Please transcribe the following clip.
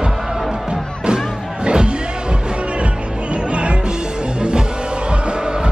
Yeah, we're running in the moonlight.